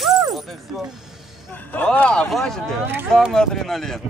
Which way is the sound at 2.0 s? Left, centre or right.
Centre.